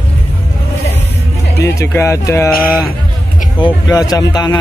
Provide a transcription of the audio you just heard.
Ini juga ada Kobra jam tangan.